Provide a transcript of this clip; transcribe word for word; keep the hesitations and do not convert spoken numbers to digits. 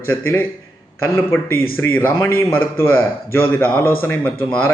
பட்சத்திலே கல்லுப்பட்டி ஸ்ரீ ரமணி மருத்துவ ஜோதிட ஆலோசனை மற்றும்.